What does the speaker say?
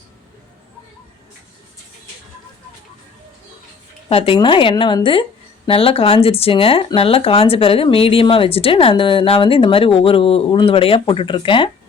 பார்த்திங்கன்னா எண்ணெய் வந்து நல்லா காஞ்சிருச்சுங்க. நல்லா காஞ்ச பிறகு மீடியமாக வச்சுட்டு நான் வந்து இந்த மாதிரி ஒவ்வொரு உளுந்து வடையாக போட்டுட்ருக்கேன்.